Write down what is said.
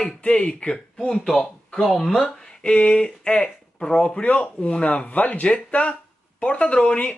Flytake.com e è proprio una valigetta portadroni.